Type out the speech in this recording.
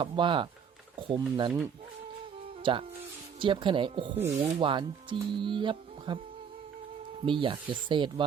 ว่าคมนั้น จะเจี๊ยบแค่ไหน โอ้โหหวานเจี๊ยบครับ ไม่อยากจะเซดว่า